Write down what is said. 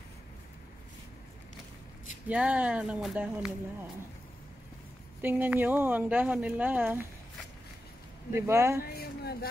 Yan ang mga dahon nila. Tingnan nyo ang dahon nila. 'Di ba?